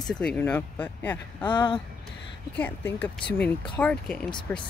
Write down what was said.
Basically Uno, but yeah. I can't think of too many card games per se.